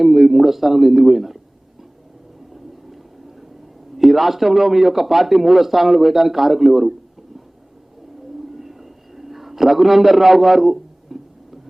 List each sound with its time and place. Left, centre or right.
0.0 s a man's voice: centre
3.9 s a man's voice: centre
8.5 s a sound: centre